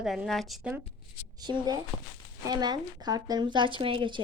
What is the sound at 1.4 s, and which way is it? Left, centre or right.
Speech, centre.